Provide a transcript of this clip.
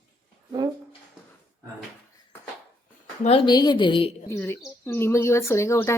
ಹ್ಞೂ, ಭಾಳ ಬೇಗ ಇದ್ದೀರಿ. ನಿಮಗೆ ಇವತ್ತು ಸೋರೆಕಾಯಿ ಊಟ.